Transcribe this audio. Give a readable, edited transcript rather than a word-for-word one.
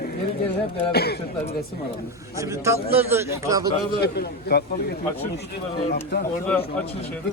Gelin gelin hep beraber çocuklar bir resim alalım. Şimdi tatlıları da ikram edelim. Açın kutuları orada açın şeyde.